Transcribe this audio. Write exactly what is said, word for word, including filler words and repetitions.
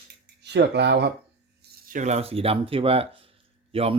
เชือกราวครับ เชือกราวสีดำที่ว่า ยอม